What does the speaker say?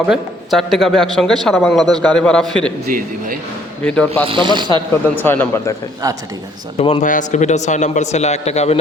হবে চারটি গাবি একসঙ্গে সারা বাংলাদেশ গাড়ি ভাড়া ফিরে। জি জি ভাই। ভিডিওর 5 নাম্বার সাইড করে দেন, 6 নাম্বার দেখাই। আচ্ছা ঠিক আছে চল। সুমন ভাই, আজকে ভিডিও 6 নাম্বার ছেলে একটা গাবি।